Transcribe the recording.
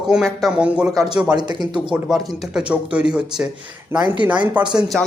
একটা মঙ্গল কার্য বাড়িতে কিন্তু ঘটবার কিন্তু একটা যোগ তৈরি হচ্ছে। 99% চান্স।